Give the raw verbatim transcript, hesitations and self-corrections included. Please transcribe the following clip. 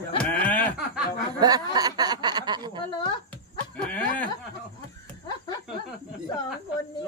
อ่า ก็เหรอ อ่า สองคนนี้